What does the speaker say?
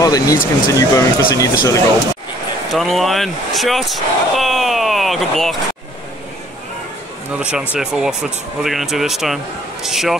They need to continue booming because they need this early goal. Down the line, shot! Oh, good block. Another chance here for Watford. What are they going to do this time? It's a shot.